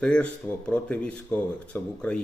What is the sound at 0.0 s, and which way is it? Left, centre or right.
Speech, centre.